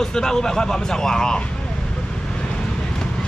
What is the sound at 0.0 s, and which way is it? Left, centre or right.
Speech, centre.